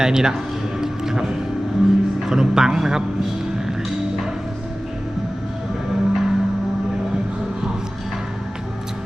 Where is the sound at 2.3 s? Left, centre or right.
Centre.